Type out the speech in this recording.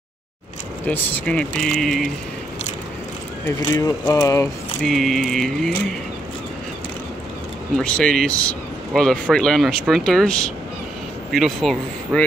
This is going to be a video of the Mercedes or the Freightliner Sprinters. Beautiful.